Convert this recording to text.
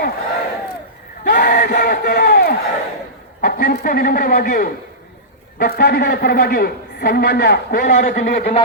ಜೈ ಧರ್ಮಸ್ಥಳ! ಅತ್ಯಂತ ವಿನಮ್ರವಾಗಿ ಭಕ್ತಾದಿಗಳ ಪರವಾಗಿ ಸನ್ಮಾನ್ಯ ಕೋಲಾರ ಜಿಲ್ಲೆಯ ಜಿಲ್ಲಾ.